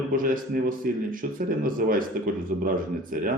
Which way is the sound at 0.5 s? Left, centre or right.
Right.